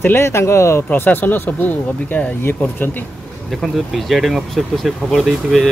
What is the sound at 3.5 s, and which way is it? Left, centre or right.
Speech, centre.